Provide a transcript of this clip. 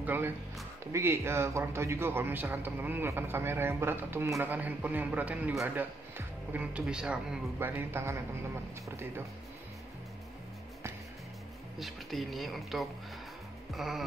Pegel ya. Tapi kurang tahu juga kalau misalkan teman-teman menggunakan kamera yang berat atau menggunakan handphone yang berat kan juga ada, mungkin itu bisa membebani tangan ya teman-teman, seperti itu. Jadi seperti ini untuk.